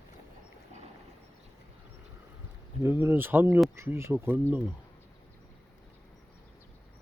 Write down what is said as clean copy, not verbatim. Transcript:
여기는 삼육주유소 건너.